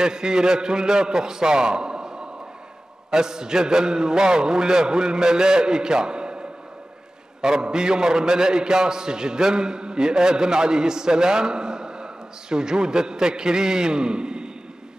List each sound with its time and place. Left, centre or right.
0.0 s a man's voice: centre
7.4 s a man's voice: centre